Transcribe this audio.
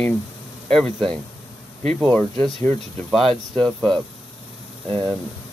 Everything. People are just here to divide stuff up. And